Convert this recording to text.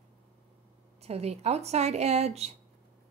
to the outside edge.